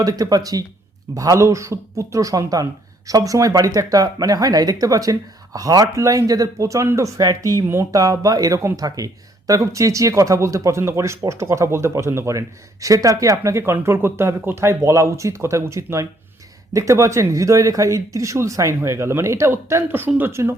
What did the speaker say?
দেখতে পাচ্ছি ভালো পুত্র সন্তান, সবসময় বাড়িতে একটা মানে হয় না, এই দেখতে পাচ্ছেন হার্ট লাইন যাদের প্রচণ্ড ফ্যাটি, মোটা বা এরকম থাকে, তারা খুব চেঁচিয়ে কথা বলতে পছন্দ করে, স্পষ্ট কথা বলতে পছন্দ করেন। সেটাকে আপনাকে কন্ট্রোল করতে হবে, কোথায় বলা উচিত কোথায় উচিত নয়। দেখতে পাচ্ছেন হৃদয় রেখা এই ত্রিশূল সাইন হয়ে গেল, মানে এটা অত্যন্ত সুন্দর চিহ্ন।